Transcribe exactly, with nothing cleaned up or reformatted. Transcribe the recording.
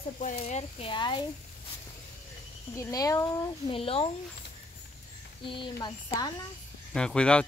Se puede ver que hay guineo, melón y manzana. Tenga cuidado.